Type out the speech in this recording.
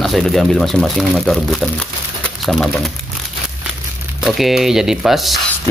Nah, saya udah diambil masing-masing, mereka rebutan sama abang. Oke, jadi pas.